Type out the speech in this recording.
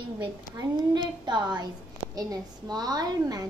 With 100 toys in a small.